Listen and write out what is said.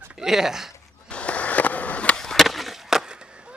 Yeah.